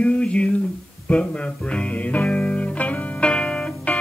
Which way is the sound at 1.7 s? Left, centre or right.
Left.